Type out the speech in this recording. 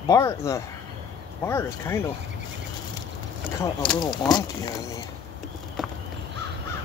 The bar is kind of cut a little wonky on me.